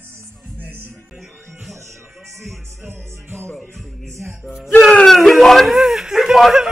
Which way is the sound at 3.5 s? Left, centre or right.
Centre.